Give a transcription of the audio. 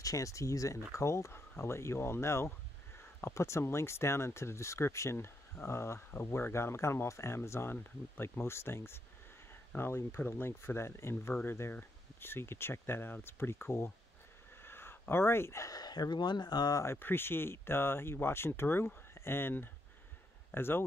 Chance to use it in the cold, I'll let you all know. I'll put some links down into the description of where I got them. I got them off Amazon, like most things. And I'll even put a link for that inverter there so you can check that out. It's pretty cool. All right, everyone, I appreciate you watching through, and as always,